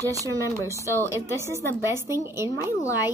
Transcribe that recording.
Just remember, so if this is the best thing in my life,